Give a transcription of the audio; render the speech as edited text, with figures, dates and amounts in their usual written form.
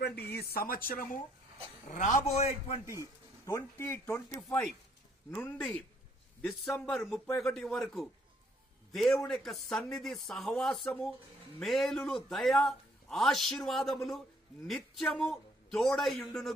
ఈ సంవత్సరము రాబోయేటువంటి 2025 నుండి డిసెంబర్ 31 వరకు దేవుని యొక్క సన్నిధి, సహవాసము, మేలులు, దయ, ఆశీర్వాదములు నిత్యము తోడైయుండును.